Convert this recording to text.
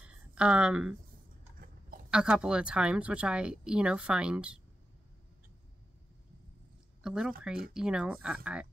A couple of times, which I, you know, find a little crazy, you know, I